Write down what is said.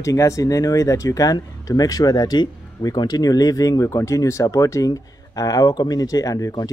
Us in any way that you can to make sure that we continue living, we continue supporting our community, and we continue.